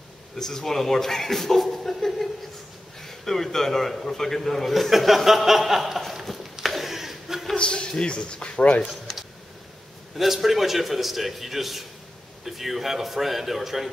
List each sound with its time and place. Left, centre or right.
0.4 s a man's voice: centre
4.7 s a man's voice: centre
6.6 s chuckle: centre
7.5 s a man's voice: left
10.1 s a man's voice: centre